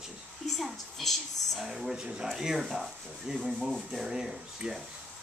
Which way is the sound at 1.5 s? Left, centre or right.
Centre.